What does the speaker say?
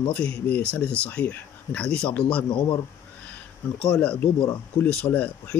بسند صحيح من حديث عبد الله بن عمر من قال دبر كل صلاة.